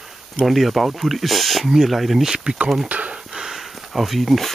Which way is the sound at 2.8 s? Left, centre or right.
Right.